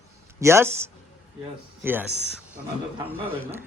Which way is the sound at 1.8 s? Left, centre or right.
Centre.